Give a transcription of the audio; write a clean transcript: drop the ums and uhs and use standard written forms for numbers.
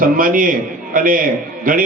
સન્માનીએ અને ઘણી.